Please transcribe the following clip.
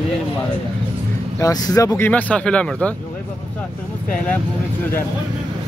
Yəni sizə bu qiymət sərf eləmir də? Yox, bax bu satdığımız bəylərin pulunu heç ödəmir.